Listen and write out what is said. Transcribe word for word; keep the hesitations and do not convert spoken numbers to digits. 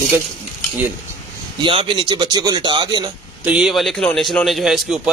ठीक है, ये यहाँ पे नीचे बच्चे को लिटा के ना, तो ये वाले खिलौने खिलौने जो है इसके ऊपर।